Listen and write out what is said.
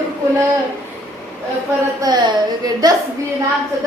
फुलं, परत डस्टबिन आमचं.